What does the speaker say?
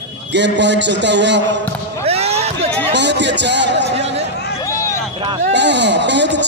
Game point चलता हुआ, बहुत ही अच्छा, बहुत।